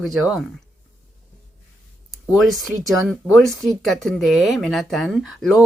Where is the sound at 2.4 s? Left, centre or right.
Centre.